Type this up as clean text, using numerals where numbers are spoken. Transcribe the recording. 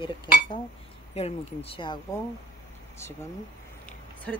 이렇게 해서 열무김치하고 지금 서리.